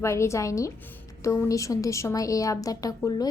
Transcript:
বাইরে যায়নি। তো উনি সন্ধ্যের সময় এই আবদারটা করলো।